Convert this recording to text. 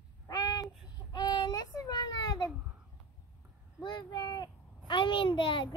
And this is one of the blueberry, I mean the